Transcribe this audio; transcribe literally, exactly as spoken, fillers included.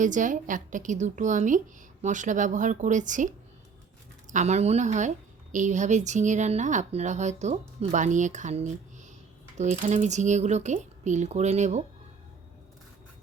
যায়। একটা কি দুটো আমি মশলা ব্যবহার করেছি। আমার মনে হয় এইভাবে ঝিঙে রান্না আপনারা হয়তো বানিয়ে খাননি। তো এখানে আমি ঝিঙেগুলোকে পিল করে নেব।